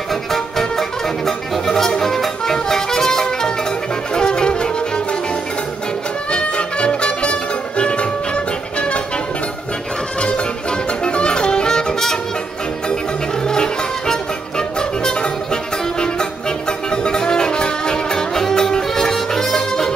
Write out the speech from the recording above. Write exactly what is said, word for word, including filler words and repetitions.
(no speech)